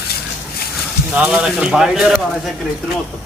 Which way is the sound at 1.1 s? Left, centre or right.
Centre.